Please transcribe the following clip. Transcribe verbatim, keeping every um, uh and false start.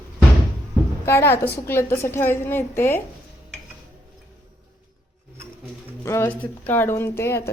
काढा आता, सुकले तसं ठेवायचं नाही ते, व्यवस्थित काढून ते आता.